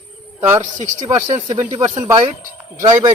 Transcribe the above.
তার 60% 70% bite dry bite.